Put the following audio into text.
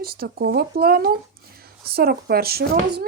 Ось такого плану. 41 розмір.